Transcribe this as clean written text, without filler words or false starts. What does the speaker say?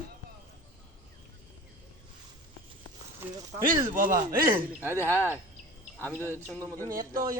Hill বাবা hill. হ্যাঁ, আমি তো সুন্দর মতো। এত।